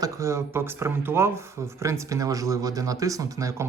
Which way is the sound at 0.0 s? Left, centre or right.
Centre.